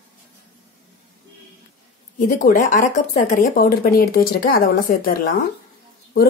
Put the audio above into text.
இது கூட அரை கப் சர்க்கரையை பவுடர் பண்ணி எடுத்து வச்சிருக்கேன், அதை உள்ள சேர்த்துடலாம். ஒரு